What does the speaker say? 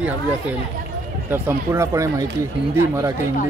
हवी असेल तर संपूर्णपणे माहिती हिंदी, मराठी, इंग्लिश.